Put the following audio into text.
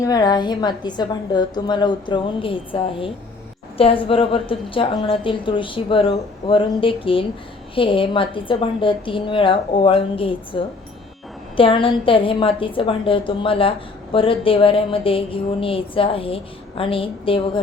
वेळा हे मातीचं भांडं तुम्हाला उतरवून घ्यायचं आहे. त्याचबरोबर तुमच्या अंगणातील तुळशी वरून देखील हे मातीचं भांडं 3 वेळा ओवाळून घ्यायचं. त्यानंतर हे मातीचं भांडं तुम्हाला परत देवाऱ्यामध्ये घेऊन यायचं आहे आणि देवघर.